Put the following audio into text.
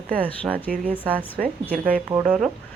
ಅರಿಶಿನ, ಜೀರಿಗೆ, ಸಾಸಿವೆ, ಜೀರಿಗೆ ಪೌಡರು.